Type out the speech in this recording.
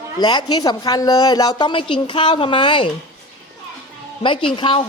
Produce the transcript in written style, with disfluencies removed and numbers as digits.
และที่สำคัญเลยเราต้องไม่กินข้าวทำไม ไม่กินข้าว